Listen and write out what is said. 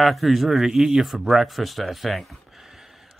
He's ready to eat you for breakfast, I think.